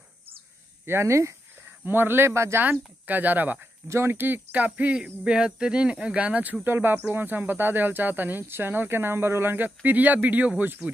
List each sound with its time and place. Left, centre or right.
0.8 s speech: right
1.9 s speech: right
2.3 s speech: right
2.6 s speech: right
3.8 s speech: right
10.8 s speech: centre